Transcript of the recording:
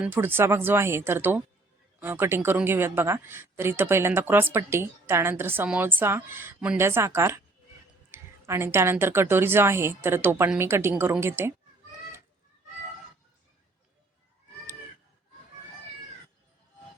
पुढचा भाग जो आहे तर तो कटिंग करून घेऊयात बघा. तर इथं पहिल्यांदा क्रॉसपट्टी, त्यानंतर समोरचा मुंड्याचा आकार आणि त्यानंतर कटोरी जो आहे तर तो पण मी कटिंग करून घेते.